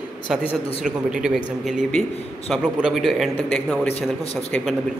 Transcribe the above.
साथ ही साथ दूसरे कॉम्पिटेटिव एग्जाम के लिए भी। सो आप लोग पूरा वीडियो एंड तक देखना और इस चैनल को सब्सक्राइब करना बिल्कुल।